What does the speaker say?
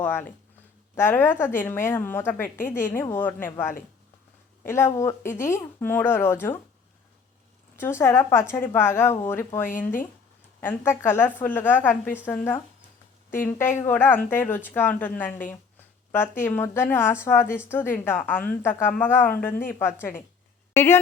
తర్వాత దీని మీద మూత పెట్టి దీన్ని ఊరనివ్వాలి. ఇలా ఇది మూడో రోజు. చూసారా, పచ్చడి బాగా ఊరిపోయింది. ఎంత కలర్ఫుల్గా కనిపిస్తుందో, తింటే కూడా అంతే రుచిగా ఉంటుందండి. ప్రతి ముద్దను ఆస్వాదిస్తూ తింటాం, అంత కమ్మగా ఉంటుంది ఈ పచ్చడి. వీడియో.